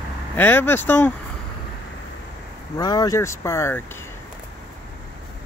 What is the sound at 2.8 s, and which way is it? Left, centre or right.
Speech, centre.